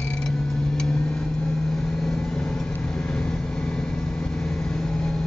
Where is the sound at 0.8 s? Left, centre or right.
Centre.